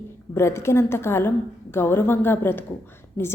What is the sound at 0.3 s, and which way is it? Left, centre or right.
A woman's voice, centre.